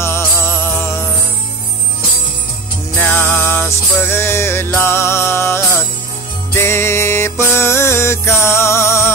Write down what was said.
Ne-a spălat de păcat.